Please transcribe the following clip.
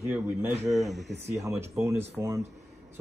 Here we measure and we can see how much bone is formed.